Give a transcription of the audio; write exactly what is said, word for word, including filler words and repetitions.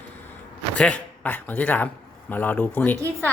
โอเค ไปวันที่สามมารอดูพรุ่งนี้ ที่ส